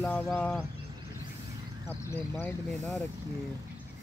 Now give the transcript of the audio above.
अलावा अपने माइंड में ना रखिए।